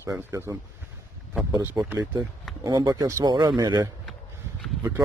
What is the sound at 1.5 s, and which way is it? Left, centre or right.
Speech, right.